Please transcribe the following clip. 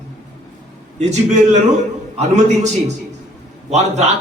యెజెబెలులను అనుమతించి వారు.